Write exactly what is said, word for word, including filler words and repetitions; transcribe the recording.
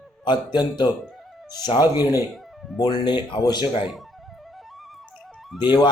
अत्यंत सावधगिरीने बोलणे आवश्यक आहे. देवा.